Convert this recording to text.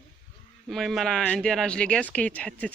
المهم راه عندي راجلي جالس كيتحتت.